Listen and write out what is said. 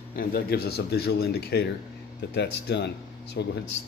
And that gives us a visual indicator that that's done. So we'll go ahead and